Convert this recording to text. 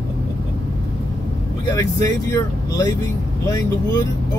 We got Xavier laying the wood.